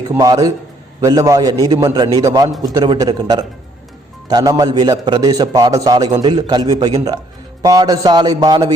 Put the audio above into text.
வைக்குமாறு வெள்ளவாய நீதிமன்ற நீதவான் உத்தரவிட்டிருக்கின்றனர். தனமல்வில பிரதேச பாடசாலை ஒன்றில் கல்வி பயின்ற பாடசாலை மாணவி